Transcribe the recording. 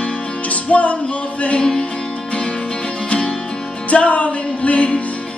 Just one more thing, darling, please.